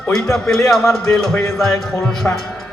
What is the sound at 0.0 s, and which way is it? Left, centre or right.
Speech, centre.